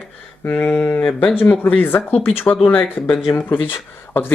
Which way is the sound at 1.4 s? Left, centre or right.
Left.